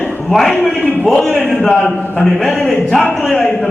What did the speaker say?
வயல்வெளிக்கு போகிறேன் என்றால் தன்னுடைய வேலையிலே ஜாக்கிரதையாக இருந்த.